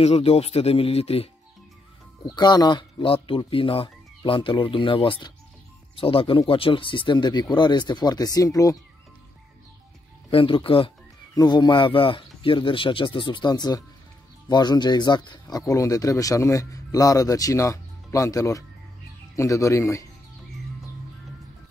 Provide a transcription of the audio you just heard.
În jur de 800 de mililitri cu cana la tulpina plantelor dumneavoastră. Sau dacă nu, cu acel sistem de picurare este foarte simplu, pentru că nu vom mai avea pierderi și această substanță va ajunge exact acolo unde trebuie, și anume la rădăcina plantelor, unde dorim noi.